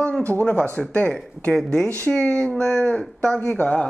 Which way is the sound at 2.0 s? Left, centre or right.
Left.